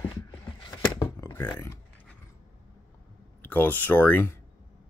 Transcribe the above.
Okay. Ghost Story.